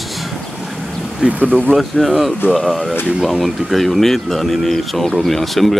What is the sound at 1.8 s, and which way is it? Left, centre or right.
Speech, centre.